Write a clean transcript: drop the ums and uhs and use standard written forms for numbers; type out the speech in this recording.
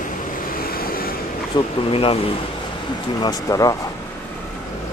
ちょっと南行きましたら。